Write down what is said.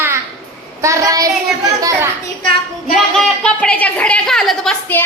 तर्रा आहे मोठी तर्रा. या काय कपड्याच्या घड्या घालत बसते.